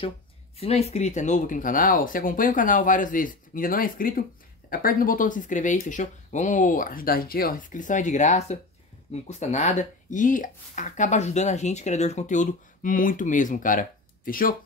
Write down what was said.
Se não é inscrito, é novo aqui no canal, se acompanha o canal várias vezes, ainda não é inscrito, aperta no botão de se inscrever aí, fechou? Vamos ajudar a gente aí, ó, a inscrição é de graça, não custa nada e acaba ajudando a gente, criador de conteúdo, muito mesmo, cara. Fechou?